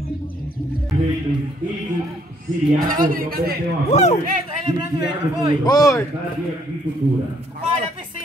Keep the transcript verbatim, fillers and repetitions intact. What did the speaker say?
Ico Siriaco também tem um apoio de Tiago Oi. Secretaria de Agricultura. Vai, a piscina.